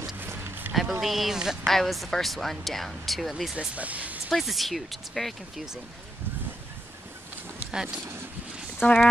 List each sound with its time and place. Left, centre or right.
0.3 s boat: right
1.0 s speech: centre
1.7 s speech: centre
3.5 s speech: right
4.3 s speech: centre
7.7 s speech: centre
8.8 s speech: left